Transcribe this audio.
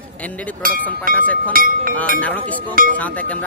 NDD production ᱯᱟᱦᱴᱟ ᱥᱮᱫ ᱠᱷᱚᱱ ᱱᱟᱨᱟᱭᱚᱬ ᱠᱤᱥᱠᱩ ᱥᱟᱶᱛᱮ ᱠᱮᱢᱨᱟ᱾